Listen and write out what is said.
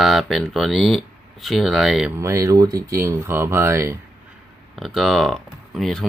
เป็นตัวนี้ชื่ออะไรไม่รู้จริงๆ ขออภัย แล้วก็มีทั้ง